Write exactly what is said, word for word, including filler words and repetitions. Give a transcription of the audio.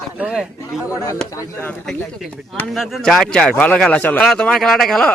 চার চার, ভালো খেলা। চলো, খেলা, তোমার খেলাটা খেলো।